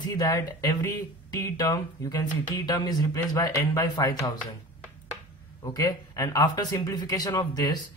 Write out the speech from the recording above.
See that every t term, you can see t term is replaced by n by 5000. Okay, and after simplification of this,